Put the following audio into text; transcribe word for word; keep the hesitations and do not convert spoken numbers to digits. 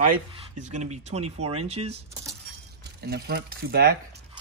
Height is gonna be twenty-four inches in the front to back.